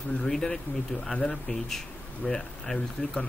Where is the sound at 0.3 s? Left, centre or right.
Centre.